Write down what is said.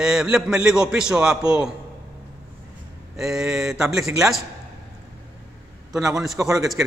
Βλέπουμε λίγο πίσω από τα plexiglass τον αγωνιστικό χώρο και τις.